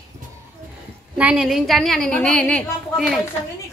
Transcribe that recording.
Nah, ini lincah nian ini, nih, nih. Nih.